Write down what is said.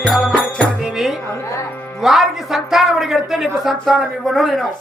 దేవి, వారికి సంతానం అడిగితే నీకు సంతానం ఇవ్వను నేను.